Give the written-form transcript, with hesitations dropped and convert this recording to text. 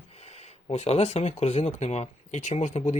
Ось, але самих корзинок нема. І чи можна буде